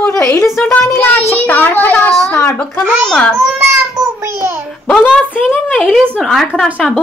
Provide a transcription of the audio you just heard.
Eliz Nur'dan neler çıktı arkadaşlar? Bakalım mı? Bu benim. Balon senin mi Eliz Nur? Arkadaşlar.